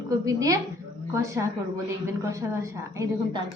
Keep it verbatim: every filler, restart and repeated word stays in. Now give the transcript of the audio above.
ফুলকপি দিয়ে কষা করবো, দেখবেন কষা কষা। এই দেখুন তার।